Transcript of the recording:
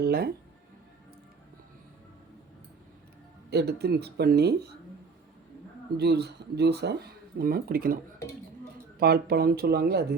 எடுத்து மிக்ஸ் பண்ணி ஜூஸாக நம்ம குடிக்கணும். பால் பழம்னு சொல்லுவாங்களே அது.